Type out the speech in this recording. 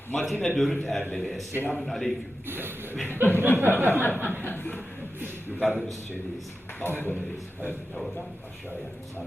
Matine Dörüt erleri, Esselamun Aleyküm. Yukarıda biz şeydeyiz, balkondayız. Evet, oradan aşağıya.